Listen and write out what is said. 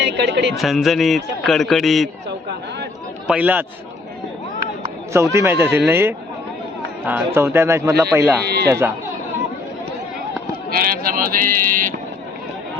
कडकडीत. झणझणीत कडकडीत. पहिलाच चौथी मॅच असेल नाही? हा, चौथ्या मॅच मधला पहिला त्याचा.